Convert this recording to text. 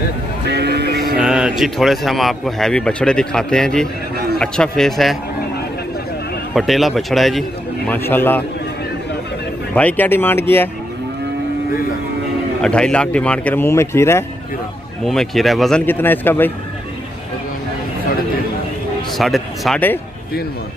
जी थोड़े से हम आपको हैवी बछड़े दिखाते हैं जी। अच्छा फेस है, पटेला बछड़ा है जी माशाल्लाह। भाई क्या डिमांड किया है? 2.5 लाख डिमांड करें। मुंह में खीरा है? मुंह में खीरा है। वज़न कितना है इसका भाई? 3.5। 3.5।